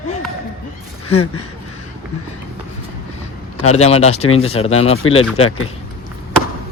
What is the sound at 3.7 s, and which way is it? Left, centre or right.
Speech, centre.